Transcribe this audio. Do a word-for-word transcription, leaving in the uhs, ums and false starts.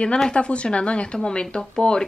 Tienda no está funcionando en estos momentos porque